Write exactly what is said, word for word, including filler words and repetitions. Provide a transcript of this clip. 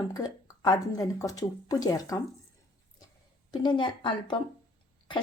നമുക്ക് ആദ്യം തന്നെ കുറച്ച് ഉപ്പ് ചേർക്കാം. പിന്നെ ഞാൻ അല്പം.